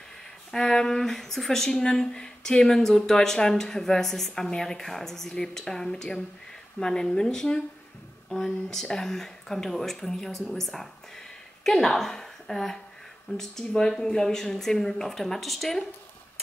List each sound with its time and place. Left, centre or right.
0.5 s speech: centre